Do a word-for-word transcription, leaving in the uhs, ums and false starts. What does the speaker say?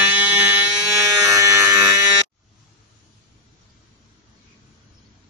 (no speech)